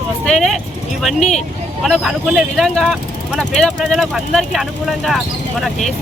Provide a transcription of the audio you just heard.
వస్తేనే ఇవన్నీ మనకు అనుకునే విధంగా మన పేద ప్రజలకు అందరికీ అనుకూలంగా మన కేసీఆర్.